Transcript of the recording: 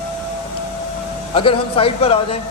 अगर हम साइड पर आ जाएं।